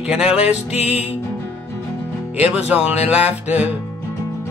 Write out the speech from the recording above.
LSD, it was only laughter.